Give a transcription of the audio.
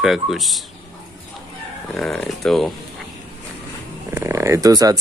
Bagus. Nah, itu saja.